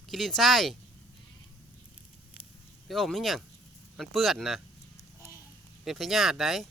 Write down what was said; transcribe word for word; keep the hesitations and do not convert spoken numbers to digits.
ขี้ดินทราย ไปอมให้ยัง มันเปื้อนนะ เป็นพยาธิได้